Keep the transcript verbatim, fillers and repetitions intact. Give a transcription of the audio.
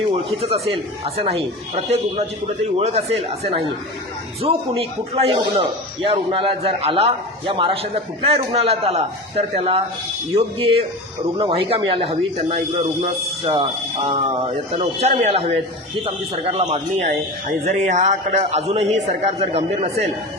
ओळखीचंच असेल असं नाही, प्रत्येक रुग्णाची कुठेतरी ओळख असेल असं नाही. जो कुणी कुठलाही रुग्ण या रुग्णालयात जर आला, या महाराष्ट्रातल्या कुठल्याही रुग्णालयात आला, तर त्याला योग्य रुग्णवाहिका मिळायला हवी, त्यांना इकडं रुग्ण स- अ, त्यांना उपचार मिळायला हवेत, हीच आमची सरकारला मागणी आहे. आणि जर ह्याकडं अजूनही सरकार जर गंभीर नसेल.